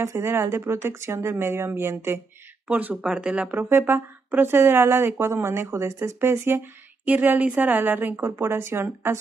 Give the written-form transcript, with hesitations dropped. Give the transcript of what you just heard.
Federal de Protección del Medio Ambiente. Por su parte, la Profepa procederá al adecuado manejo de esta especie y realizará la reincorporación a